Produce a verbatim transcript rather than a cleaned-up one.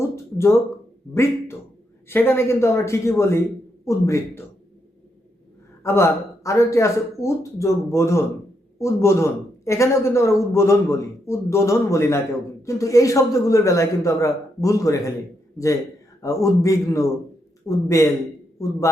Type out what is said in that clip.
উৎ যোগ বৃত্ত, সেখানে কিন্তু আমরা ঠিকই বলি উদ্বৃত্ত। আবার আরও একটি আছে উৎ যোগ বোধন, উদ্বোধন, এখানেও কিন্তু আমরা উদ্বোধন বলি, উদ্বোধন বলি না কেউ। কিন্তু এই শব্দগুলোর বেলায় কিন্তু আমরা ভুল করে ফেলি যে উদ্বিগ্ন, উদ্বেল, উদ্বা।